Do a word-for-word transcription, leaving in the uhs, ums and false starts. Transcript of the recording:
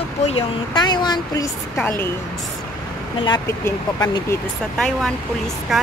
Ito po yung Taiwan Police College. Malapit din po kami dito sa Taiwan Police College.